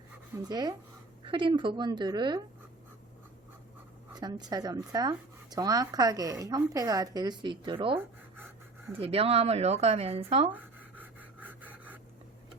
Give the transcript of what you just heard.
이제 흐린 부분들을 점차 점차 정확하게 형태가 될 수 있도록 이제 명암을 넣어가면서.